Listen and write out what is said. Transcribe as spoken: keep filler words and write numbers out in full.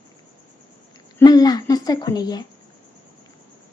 မတ်လနှစ်ဆယ့်ခုနစ်ရက်။